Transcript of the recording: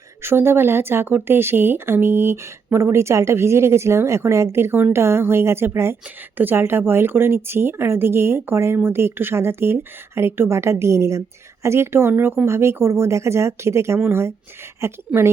সন্ধ্যাবেলা চা করতে এসে আমি মোটামুটি চালটা ভিজিয়ে রেখেছিলাম, এখন 1-1.5 ঘন্টা হয়ে গেছে প্রায়। তো চালটা বয়েল করে নিচ্ছি, আর ওদিকে কড়াইয়ের মধ্যে একটু সাদা তেল আর একটু বাটার দিয়ে নিলাম। আজকে একটু অন্যরকমভাবেই করব, দেখা যাক খেতে কেমন হয়। মানে।